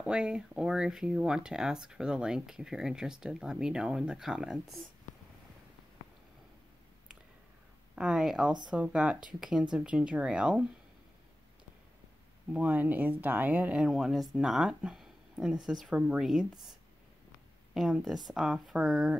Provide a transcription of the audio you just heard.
Way, or if you want to ask for the link, if you're interested, let me know in the comments. I also got 2 cans of ginger ale. One is diet and one is not. And this is from Reed's. And this offer